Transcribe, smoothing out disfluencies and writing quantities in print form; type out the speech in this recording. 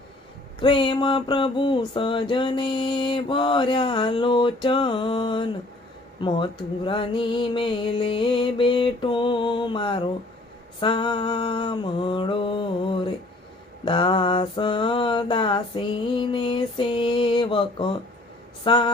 પ્રેમ પ્રભુ સજને ભર્યા લોચન, મથુરાની મેલે બેઠો મારો સામળો રે. દાસ દાસીને સેવક.